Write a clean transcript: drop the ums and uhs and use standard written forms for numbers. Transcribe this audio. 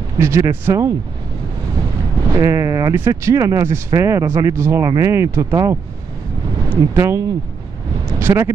De direção, ali você tira, né, as esferas ali dos rolamentos e tal. Então, será que